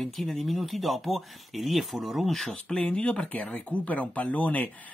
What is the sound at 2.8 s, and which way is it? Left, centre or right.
Speech, left.